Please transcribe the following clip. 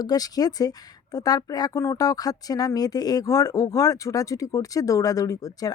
গ্রাস খেয়েছে, তো তারপরে এখন ওটাও খাচ্ছে না। মেয়েতে এ ঘর ও ঘর ছোটাছুটি করছে, দৌড়াদৌড়ি করছে। আর